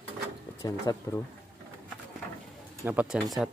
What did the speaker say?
Genset bro. Nyopot genset.